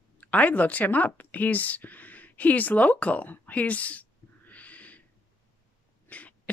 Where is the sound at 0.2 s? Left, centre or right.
Left.